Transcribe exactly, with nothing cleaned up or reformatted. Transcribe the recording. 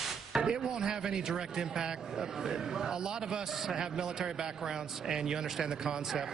It won't have any direct impact. A lot of us have military backgrounds, and you understand the concept.